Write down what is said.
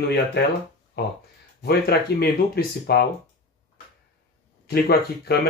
Diminuir a tela, ó. Vou entrar aqui em menu principal. Clico aqui câmera.